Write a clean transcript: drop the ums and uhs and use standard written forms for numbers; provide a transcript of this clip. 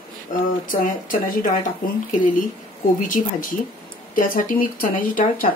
चण्याची डाळ टाकून केलेली कोबीची भाजी. त्यासाठी मी चण्याची डाळ 4